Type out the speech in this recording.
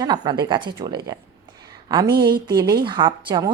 আপনাদের কাছে চলে যায়। আমি এই তেলেই হাফ চামচ।